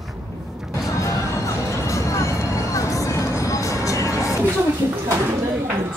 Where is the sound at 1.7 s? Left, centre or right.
Left.